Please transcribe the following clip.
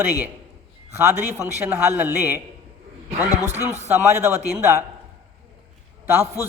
ವರೆಗೆ ಖಾದ್ರಿ ಫಂಕ್ಷನ್ ಹಾಲ್ನಲ್ಲಿ ಒಂದು ಮುಸ್ಲಿಂ ಸಮಾಜದ ವತಿಯಿಂದ ತಹಫುಜ್.